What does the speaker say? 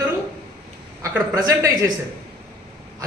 అక్కడ ప్రజెంట్ అయి చేశారు.